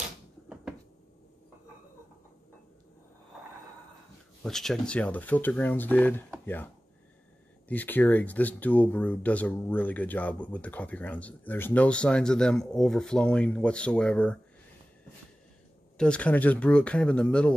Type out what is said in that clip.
Let's check and see how the filter grounds did. Yeah. These Keurigs, this DualBrew does a really good job with the coffee grounds. There's no signs of them overflowing whatsoever. Does kind of just brew it kind of in the middle.